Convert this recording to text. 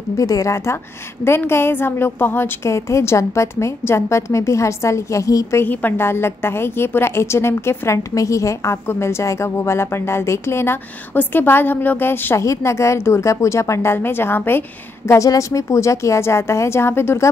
भी दे रहा था। Then guys हम लोग पहुंच गए थे जनपथ में। जनपथ में भी हर साल यहीं पे ही पंडाल लगता है। ये पूरा H&M के फ्रंट में ही है, आपको मिल जाएगा वो वाला पंडाल, देख लेना। उसके बाद हम लोग गए शहीद नगर दुर्गा पूजा पंडाल में, जहाँ पे गजलक्ष्मी पूजा किया जाता है, जहाँ पे दुर्गा।